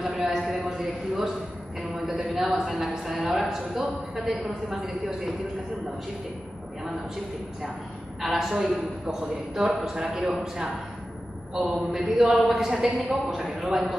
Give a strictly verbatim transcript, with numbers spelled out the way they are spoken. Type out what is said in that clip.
Es la primera vez que vemos directivos que en un momento determinado están en la cresta de la ola. Sobre todo, fíjate, he conocido más directivos que directivos que hacen un downshifting, lo que llaman downshifting. O sea, ahora soy cojo director, pues ahora quiero, o sea, o me pido algo más que sea técnico, cosa que no lo va a encontrar.